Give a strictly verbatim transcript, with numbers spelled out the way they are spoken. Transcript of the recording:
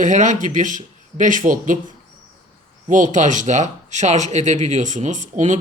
Herhangi bir beş voltluk voltajda şarj edebiliyorsunuz. Onu